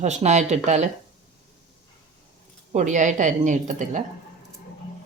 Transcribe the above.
കഷ്ണമായിട്ടിട്ടാൽ പൊടിയായിട്ട് അരിഞ്ഞ് കിട്ടത്തില്ല.